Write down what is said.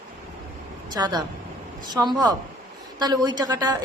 চাঁদা সম্ভব? তাহলে ওই টাকাটা।